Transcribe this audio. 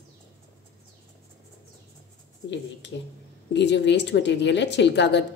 ये देखिए, ये जो वेस्ट मटेरियल है, छिलका अगर